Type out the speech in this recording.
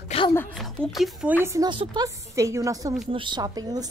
Calma, o que foi esse nosso passeio? Nós fomos no shopping, no